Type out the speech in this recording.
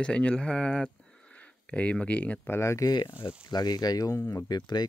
Sa inyo lahat. Kay mag-iingat palagi at lagi kayong magpe-pray.